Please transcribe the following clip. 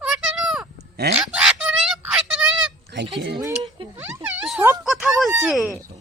হ্যাঁ, খাইছে। সব কথা বলছে।